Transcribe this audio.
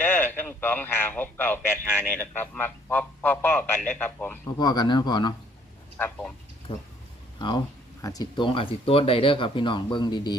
ด้อทั้ง25 69 85นี่แหละครับมักพ่อกันเลยครับผม พ่อๆกันนะพ่อเนาะ ครับผม ครับ เอาอาจสิตรงอาจสิโต๊ดใดเด้อครับพี่น้องเบิ่งดี